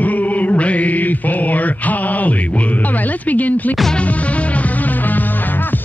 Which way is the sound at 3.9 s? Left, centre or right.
Left.